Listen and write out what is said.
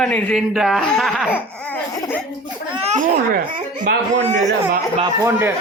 ની ચિંતા. શું છે? બા ફોન દે, બા ફોન દે.